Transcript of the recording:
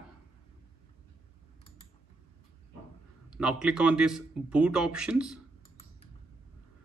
Now click on this boot options.